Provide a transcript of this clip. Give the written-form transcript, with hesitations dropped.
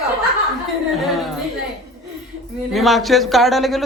मी मागच्या वेळेस काढायला गेलो.